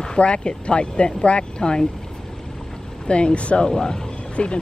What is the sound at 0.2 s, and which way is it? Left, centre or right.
Speech, left.